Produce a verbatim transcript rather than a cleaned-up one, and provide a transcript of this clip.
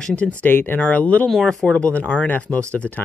Washington State and are a little more affordable than R and F most of the time.